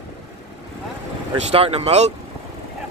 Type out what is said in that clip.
Are you starting a moat?